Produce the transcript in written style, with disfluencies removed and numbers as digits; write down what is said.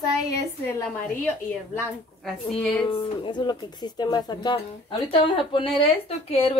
Ahí es el amarillo y el blanco. Así es. Eso es lo que existe más acá. Ahorita vamos a poner esto que hierve.